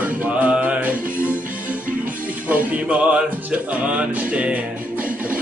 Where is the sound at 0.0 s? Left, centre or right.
Right.